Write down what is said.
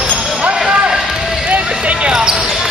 全部していけよ。